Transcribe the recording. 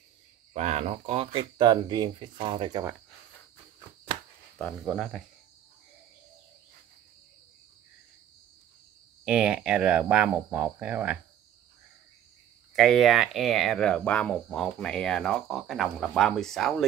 Và nó có cái tên riêng phía sau đây các bạn. Tên của nó đây, ER311 các bạn. Cây ER311 này nó có cái nòng là 36 ly.